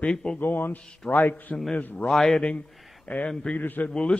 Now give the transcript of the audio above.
People go on strikes and there's rioting. And Peter said, well, this